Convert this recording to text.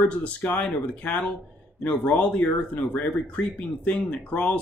Birds of the sky, and over the cattle, and over all the earth, and over every creeping thing that crawls.